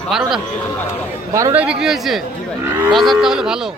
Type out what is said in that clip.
12টাই বিক্রি হয়েছে। বাজার তাহলে ভালো।